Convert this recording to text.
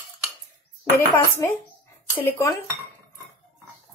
मेरे पास में सिलिकॉन।